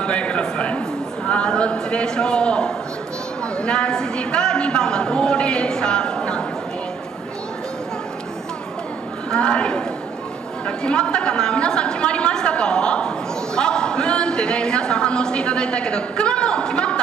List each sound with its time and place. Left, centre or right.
0.0 s a man's voice: centre
3.5 s a sound: centre
9.3 s a woman's voice: centre